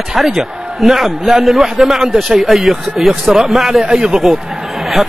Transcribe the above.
حرجة. نعم، لأن الوحدة ما عنده شيء أي يخسره، ما عليه أي ضغوط.